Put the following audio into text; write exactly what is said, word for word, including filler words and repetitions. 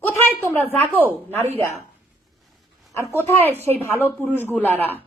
কোথায় তোমরা জাগো নারীরা, আর কোথায় সেই ভালো পুরুষগুলারা?